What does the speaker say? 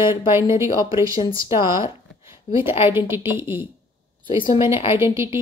Binary operation star with identity E. So इसमें मैंने identity